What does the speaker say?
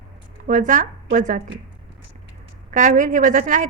वजा वजा 3 काय होईल? हे वजा 3 आहे.